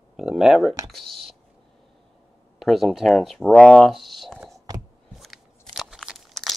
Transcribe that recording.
For the Mavericks. Prism Terrence Ross.